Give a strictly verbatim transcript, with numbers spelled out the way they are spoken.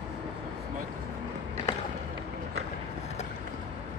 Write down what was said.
Снимайте.